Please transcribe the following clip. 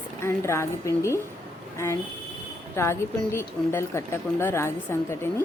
And రాగిపిండి. And రాగిపిండి ఉండలు కట్టకుండా రాగి సంకటిని.